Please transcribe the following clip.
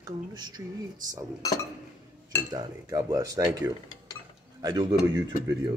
On the street. Salute. Gintani. God bless. Thank you. I do little YouTube videos.